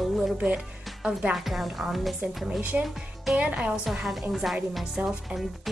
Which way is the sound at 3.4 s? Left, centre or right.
Right.